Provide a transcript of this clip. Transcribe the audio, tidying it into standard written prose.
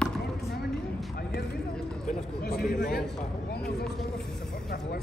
Apenas con Miguelón, pa. Jugó unos dos juegos y se fueron a jugar.